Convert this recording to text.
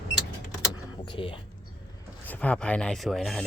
โอเค สภาพภายในสวยนะคัน